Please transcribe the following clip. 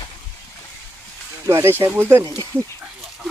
દોઢે સાહેબ બોલતો ને.